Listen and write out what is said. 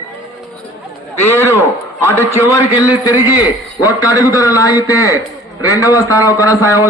మీరు అటు చివరికి వెళ్ళి తిరిగి ఒక్క అడుగు దూరం లాగితే రెండవ స్థానం కొనసాగ.